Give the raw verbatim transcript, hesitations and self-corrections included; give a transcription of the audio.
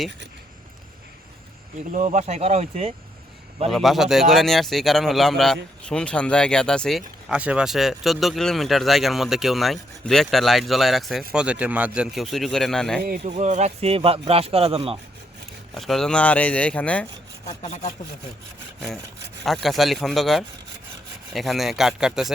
এগুলো বাসায় করা হয়েছে। আমরা বাসা থেকে করে নিয়ে আসছি, কারণ হলো আমরা শুনশান জায়গাতে আছি, আশেপাশে চোদ্দ কিলোমিটার জায়গার মধ্যে কেউ নাই, দু একটা লাইট জ্বলায় রাখছে প্রজেক্টের মাছ যেন কেউ চুরি করে না নেয়। এইটুকু রাখছি ব্রাশ করার জন্য। ব্রাশ করার জন্য। আর এই যে এখানে কাটকাটা কাটতেছে আক্কাস আলী খন্দকার এখানে কাঠ কাটতেছে।